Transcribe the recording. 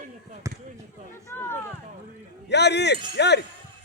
Ярик, Ярик!